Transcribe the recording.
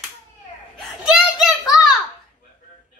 Pop!